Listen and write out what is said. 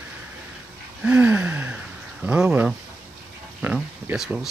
Oh well. Well, I guess we'll